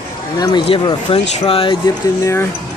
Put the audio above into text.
And then we give her a French fry dipped in there.